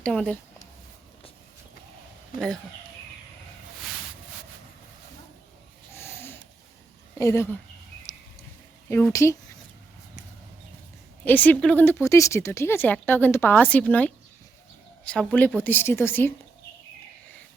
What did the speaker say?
আমাদের দেখো, এই দেখো রুঠি। এই শিবগুলো কিন্তু প্রতিষ্ঠিত, ঠিক আছে, একটাও কিন্তু পাওয়া শিব নয়, সবগুলোই প্রতিষ্ঠিত শিব।